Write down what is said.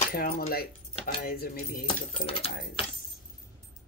Caramel light eyes or maybe hazel color eyes.